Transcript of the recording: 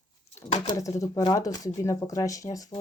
Використати ту пораду собі на покращення свого.